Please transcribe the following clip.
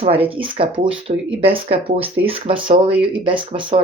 Варять і з капустою, і без капусти, і з квасолею, і без квасолі.